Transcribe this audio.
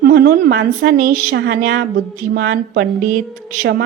म्हणून माणसाने शहाण्या, बुद्धिमान, पंडित, क्षमा.